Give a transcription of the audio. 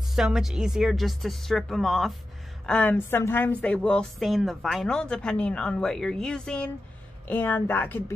So much easier just to strip them off. Sometimes they will stain the vinyl depending on what you're using, and that could be